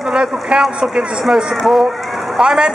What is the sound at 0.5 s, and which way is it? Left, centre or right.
Speech, right.